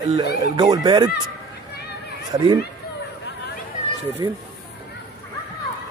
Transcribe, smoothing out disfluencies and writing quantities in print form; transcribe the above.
الجو البارد سليم، شايفين؟